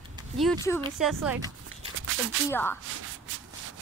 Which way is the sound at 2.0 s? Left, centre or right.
Right.